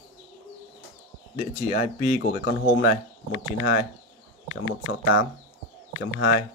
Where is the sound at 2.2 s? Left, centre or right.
Left.